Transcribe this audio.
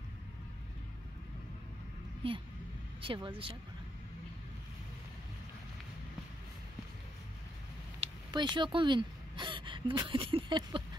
Ia, ce văzut și acolo? Păi și eu cum vin? După tine.